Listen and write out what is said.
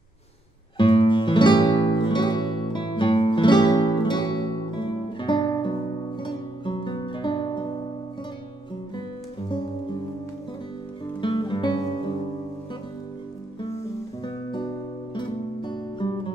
(no speech)